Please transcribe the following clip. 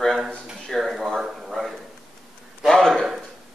Friends and sharing art and writing. Rodigan.